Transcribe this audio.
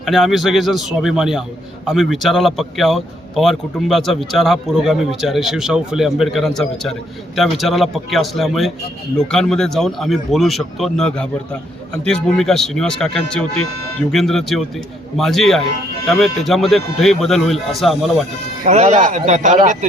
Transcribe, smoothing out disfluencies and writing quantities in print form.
आणि आम्ही सगळेजण स्वाभिमानी आहोत, आम्ही विचाराला पक्के आहोत. पवार कुटुंबाचा विचार हा पुरोगामी विचार आहे, शिवशाहू फुले आंबेडकरांचा विचार आहे. त्या विचाराला पक्के असल्यामुळे लोकांमध्ये जाऊन आम्ही बोलू शकतो न घाबरता. आणि तीच भूमिका श्रीनिवास काकांची होती, युगेंद्रची होती, माझीही आहे. त्यामुळे त्याच्यामध्ये कुठेही बदल होईल असं आम्हाला वाटत नाही. तालुक्यात.